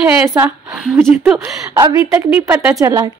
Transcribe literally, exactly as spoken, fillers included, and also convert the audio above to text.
है ऐसा, मुझे तो अभी तक नहीं पता चला।